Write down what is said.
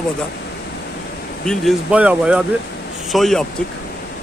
Arabada bildiğiniz baya baya bir soy yaptık.